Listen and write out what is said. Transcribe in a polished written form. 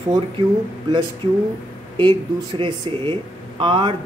4q plus q एक दूसरे से r।